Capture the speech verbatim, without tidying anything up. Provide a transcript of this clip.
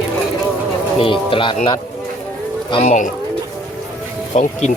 นี่ตลาดนัด อาหม่อง ของกิน